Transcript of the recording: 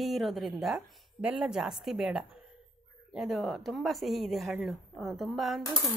ಇರೋದ್ರಿಂದ ಬೆಲ್ಲ ಜಾಸ್ತಿ ಬೇಡ. ಅದು ತುಂಬ ಸಿಹಿ ಇದೆ ಹಣ್ಣು, ತುಂಬ ಅಂದರೆ ತುಂಬ.